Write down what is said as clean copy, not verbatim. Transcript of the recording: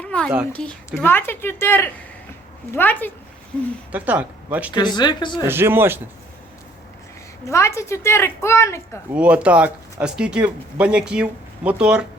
Маленький. 24. 20. Так, 24. Кажи, кажи. Кажи мощно. 24 коника. О, так. А скільки баняків мотор?